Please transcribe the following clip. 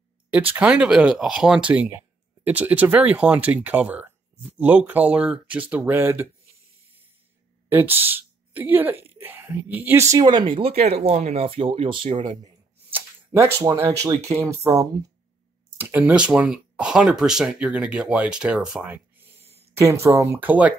It's kind of a haunting, it's a very haunting cover. Low color, just the red. It's, you know, you see what I mean. Look at it long enough, you'll see what I mean. Next one actually came from, and this one, 100% you're going to get why it's terrifying. Came from